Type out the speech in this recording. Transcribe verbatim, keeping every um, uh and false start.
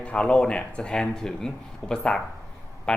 ทาโร่เนี่ยจะแทนถึงอุปสรรค ปั